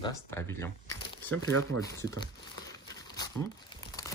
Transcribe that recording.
Доставили. Всем приятного аппетита.